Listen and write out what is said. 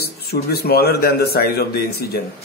Should be smaller than the size of the incision.